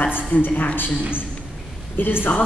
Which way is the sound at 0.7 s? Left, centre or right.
Left.